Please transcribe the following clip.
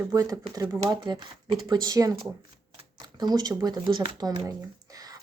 Будете потребувати відпочинку, тому що будете дуже втомлені.